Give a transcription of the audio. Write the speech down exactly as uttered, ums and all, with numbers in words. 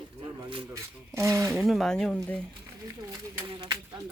오늘 많이 온다 그랬어. 어, 오늘 많이 온대. 그래서 오기 전에 가서.